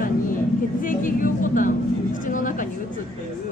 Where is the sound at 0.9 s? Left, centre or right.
Left.